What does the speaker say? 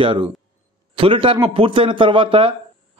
తొలి టర్మ్ పూర్తయిన తర్వాత.